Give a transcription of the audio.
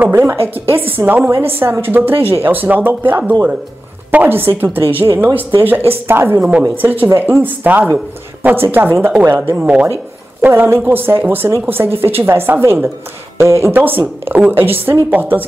Problema é que esse sinal não é necessariamente do 3G, é o sinal da operadora. Pode ser que o 3G não esteja estável no momento. Se ele estiver instável, pode ser que a venda ou ela demore ou ela nem consegue, você nem consegue efetivar essa venda. Então, assim, é de extrema importância.